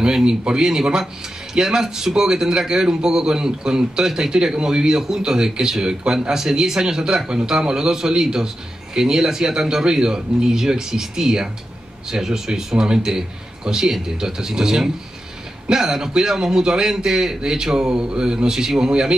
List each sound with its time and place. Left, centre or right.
0.0 s a man's voice: centre